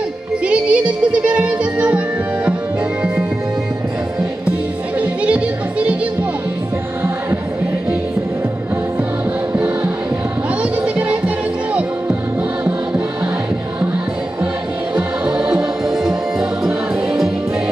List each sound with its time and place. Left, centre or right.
0.5 s music: centre
5.0 s music: centre
10.6 s music: centre
15.0 s music: centre